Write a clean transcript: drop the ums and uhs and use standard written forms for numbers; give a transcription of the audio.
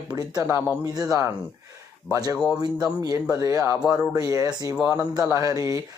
பிடித்த நாமம் இதுதான். பஜகோவிந்தம் என்பது அவருடைய சிவானந்த லஹரி.